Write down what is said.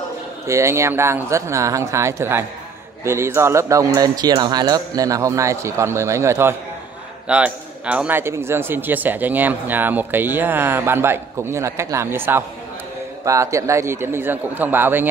Thì anh em đang rất là hăng hái thực hành. Vì lý do lớp đông nên chia làm hai lớp nên là hôm nay chỉ còn mười mấy người thôi. Rồi, hôm nay Tiến Bình Dương xin chia sẻ cho anh em một cái ban bệnh cũng như là cách làm như sau. Và tiện đây thì Tiến Bình Dương cũng thông báo với anh em.